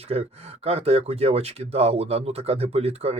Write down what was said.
Карта, як у дівчинки Дауна, ну така неполіткоректна.